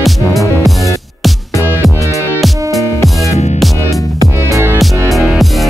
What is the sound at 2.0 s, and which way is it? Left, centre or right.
Music, right.